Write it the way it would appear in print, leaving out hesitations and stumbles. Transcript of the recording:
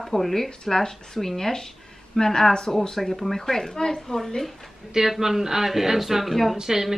Poly slash swingers. Men är så osäker på mig själv. Vad är poly? Det är att man är Flera ensam stycken. Tjej med.